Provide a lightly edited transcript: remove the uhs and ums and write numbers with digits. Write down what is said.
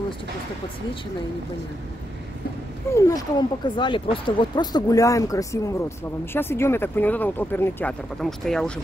Полностью просто подсвечено и непонятно. Ну, немножко вам показали, просто гуляем красивым Вроцлавом. Сейчас идем, я так понимаю, вот это вот оперный театр, потому что я уже